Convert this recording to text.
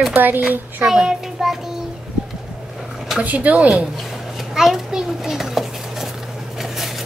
Everybody. Hi, everybody. What you doing? I open these.